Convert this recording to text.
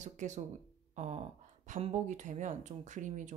계속 계속 반복이 되면 좀 그림이 좀.